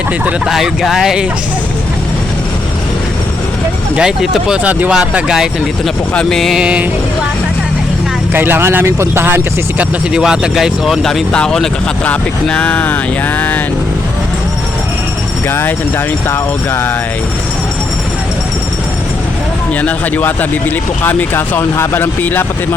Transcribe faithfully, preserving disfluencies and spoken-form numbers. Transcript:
Dito na tayo, guys. Guys, dito po sa Diwata, guys. Nandito na po kami. Diwata sa naikan. Kailangan namin puntahan kasi sikat na si Diwata, guys. Oh, ang daming tao, nagkaka-traffic na. Yan. Guys, ang daming tao, guys. Yan na sa Diwata, bibili po kami kaso ang haba ng pila pati mga